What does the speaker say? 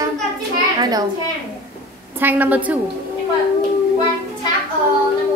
I know. Tank number 2. Nhưng mà one tap.